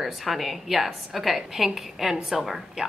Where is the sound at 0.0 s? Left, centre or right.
Centre.